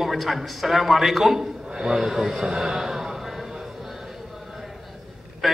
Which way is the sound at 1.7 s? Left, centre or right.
Centre.